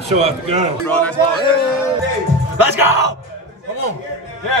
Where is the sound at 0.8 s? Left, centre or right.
Centre.